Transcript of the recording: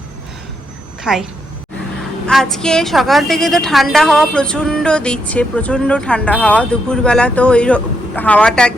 খাই। আজকে সকাল থেকে তো ঠান্ডা হাওয়া প্রচণ্ড দিচ্ছে, প্রচণ্ড ঠান্ডা হাওয়া। দুপুরবেলা তো ওই হাওয়াটা।